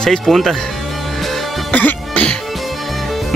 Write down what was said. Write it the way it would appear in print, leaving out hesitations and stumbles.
6 puntas.